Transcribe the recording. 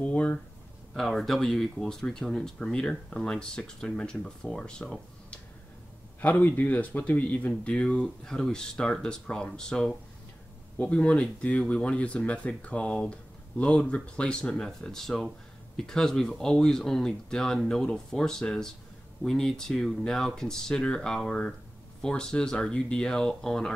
4, or W equals 3 kilonewtons per meter, and length 6, which I mentioned before. So how do we do this? What do we even do? How do we start this problem? So what we want to do, we want to use a method called load replacement method. So because we've always only done nodal forces, we need to now consider our forces, our UDL, on our